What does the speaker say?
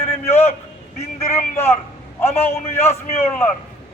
Yok, bindirim var ama onu yazmıyorlar.